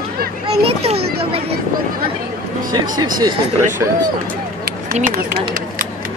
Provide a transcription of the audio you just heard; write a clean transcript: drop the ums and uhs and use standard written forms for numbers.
Они тоже говорят. Все с ним прощаются. Сними нас на.